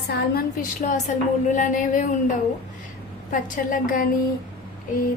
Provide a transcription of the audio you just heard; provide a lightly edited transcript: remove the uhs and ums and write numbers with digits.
Salmon ఫిష్లో అసలు ముళ్ళులు అనేవే ఉండవు. పచ్చళ్ళకు కానీ ఈ